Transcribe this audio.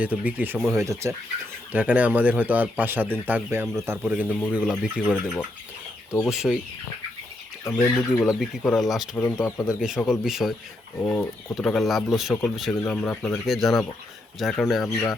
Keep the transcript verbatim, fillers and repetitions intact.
যেহেতু বিক্রির সময় হয়ে যাচ্ছে, তো এখানে আমাদের হয়তো আর পাঁচ সাত দিন থাকবে, আমরা তারপরে কিন্তু মুরগিগুলো বিক্রি করে দেব। তো অবশ্যই আমরা এই মুরগিগুলো বিক্রি করার লাস্ট পর্যন্ত আপনাদেরকে সকল বিষয় ও কত টাকা লাভ লস সকল বিষয় কিন্তু আমরা আপনাদেরকে জানাবো, যার কারণে আমরা।